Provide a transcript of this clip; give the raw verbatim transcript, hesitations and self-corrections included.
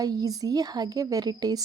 Easy ಹಾಗೆ very tasty.